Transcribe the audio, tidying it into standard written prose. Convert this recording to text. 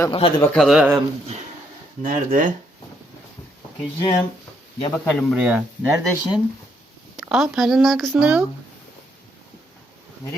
Hadi bakalım. Nerede? Kızım, gel bakalım buraya. Neredesin? Aa, perdenin arkasında yok.